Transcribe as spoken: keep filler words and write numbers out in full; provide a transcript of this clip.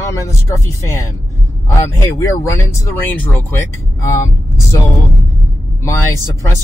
And the Scruffy fam. Um, hey, we are running to the range real quick. Um, so my suppressor.